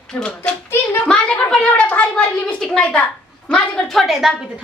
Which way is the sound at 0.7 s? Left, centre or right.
Left.